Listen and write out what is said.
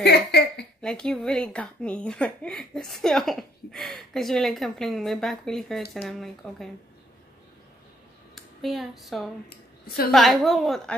Like, you really got me. Because you're like complaining, my back really hurts, and I'm like, okay. But yeah, so. But I will.